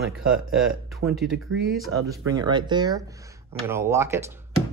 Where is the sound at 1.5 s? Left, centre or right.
Right.